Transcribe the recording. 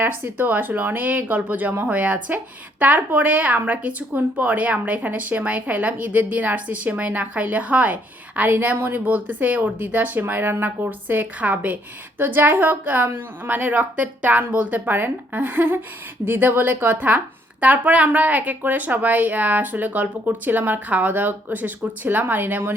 আসছি তো আসলে অনেক গল্প জমা হয়ে আছে। তারপরে আমরা কিছুক্ষণ পরে আমরা এখানে সেমাই খাইলাম। ঈদের দিন আসছি, সেমাই না খাইলে হয়। আর ইনায়মণি বলতেছে ওর দিদা সেমাই রান্না করছে, খাবে। তো যাই হোক, মানে রক্তের টান বলতে পারেন, দিদা বলে কথা। তারপরে আমরা এক এক করে সবাই আসলে গল্প করছিলাম আর খাওয়া দাওয়া শেষ করছিলাম। আর ইনায়মণি।